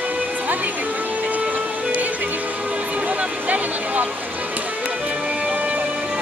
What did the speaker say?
Смотри, какие ниточки. Видишь, они в зеленом.